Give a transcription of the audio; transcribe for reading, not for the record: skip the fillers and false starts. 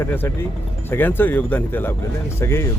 करण्यासाठी सगळ्यांचं योगदान इथे लाभलेलं आहे आणि सगळे.